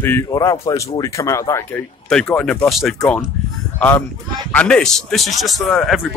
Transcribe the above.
The Orao players have already come out of that gate. They've got in the bus, they've gone. And this is just everybody.